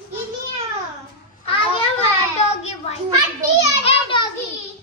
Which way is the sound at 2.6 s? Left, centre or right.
Centre.